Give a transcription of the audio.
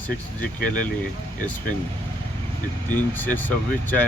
6 जी केलेली एसपींनी ती 326च्या.